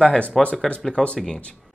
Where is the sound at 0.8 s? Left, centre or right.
Left.